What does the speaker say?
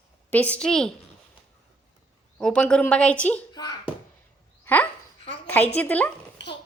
Pastry open करून बघायची. हा, खायची तुला?